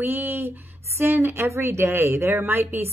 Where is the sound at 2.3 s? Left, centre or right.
Right.